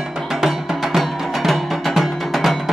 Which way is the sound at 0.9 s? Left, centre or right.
Centre.